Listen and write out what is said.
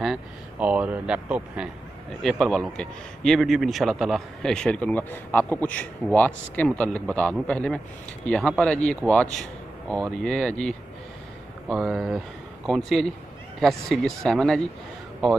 हैं और लैपटॉप हैं एप्पल वालों के। ये वीडियो भी इंशाअल्लाह ताला शेयर करूँगा। आपको कुछ वॉच के मुतल्लिक बता दूँ पहले मैं। यहाँ पर है जी एक वॉच और ये है जी कौन सी है जी, S series 7 है जी। और।